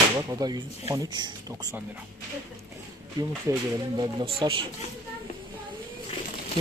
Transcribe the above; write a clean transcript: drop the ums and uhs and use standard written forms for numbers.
Var. O da 113.90 lira. Yumurtaya gelelim değerli dostlar.